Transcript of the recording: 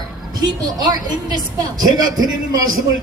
People are in this belt. 제가 드리는 말씀을.